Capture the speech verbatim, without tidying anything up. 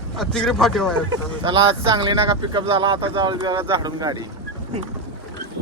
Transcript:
तिकडे फाटे. चला, चांगली ना का पिकअप झाला. आता जाऊ झाडून गाडी.